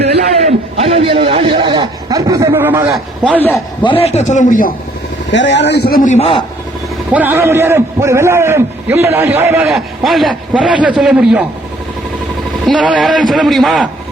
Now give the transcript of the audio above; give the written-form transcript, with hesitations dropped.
வெள்ளாளரும் 60-70 ஆண்டுகளாக நட்பு சமூகமாக வாழ்ந்த வரலாற்றை சொல்ல முடியும். வேற யாராலையும் சொல்ல முடியுமா? ஒரு அகமுடையாரும் ஒரு வெள்ளாளரும் 80 ஆண்டு காலமாக வாழ்ந்த வரலாற்றை சொல்ல முடியும். உங்களால யாராலும் சொல்ல முடியுமா?